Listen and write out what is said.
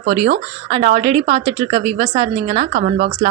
புரியும். And already பார்த்துட்டு இருக்க வியூவர்ஸாக இருந்தீங்கன்னா கமெண்ட் பாக்ஸில்.